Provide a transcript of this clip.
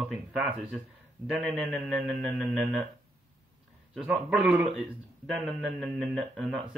Nothing fast. It's just so it's not, it's and that's